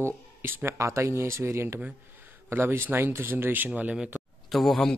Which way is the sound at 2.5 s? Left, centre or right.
Right.